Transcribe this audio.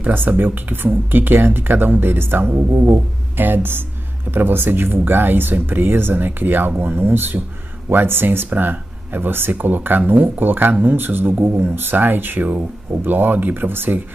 Para saber o que é de cada um deles, tá? O Google Ads é para você divulgar aí sua empresa, né? Criar algum anúncio. O AdSense para você colocar anúncios do Google no site ou blog, para você.